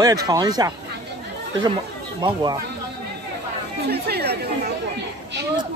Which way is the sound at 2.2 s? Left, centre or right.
Centre.